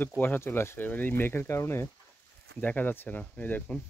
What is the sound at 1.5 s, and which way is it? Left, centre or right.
Speech, left.